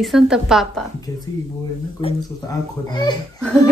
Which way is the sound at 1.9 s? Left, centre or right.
Centre.